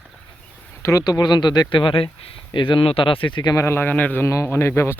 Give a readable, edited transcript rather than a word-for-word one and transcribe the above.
দূরত্ব পর্যন্ত দেখতে পারে। এই জন্য তারা সিসি ক্যামেরা লাগানোর জন্য অনেক ব্যবস্থা।